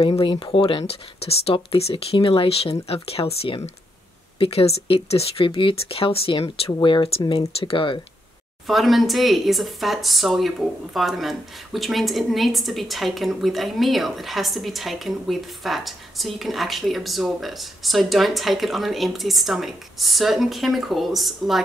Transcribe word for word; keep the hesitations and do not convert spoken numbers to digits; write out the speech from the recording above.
Extremely important to stop this accumulation of calcium because it distributes calcium to where it's meant to go. Vitamin D is a fat-soluble vitamin, which means it needs to be taken with a meal. It has to be taken with fat so you can actually absorb it. So don't take it on an empty stomach. Certain chemicals like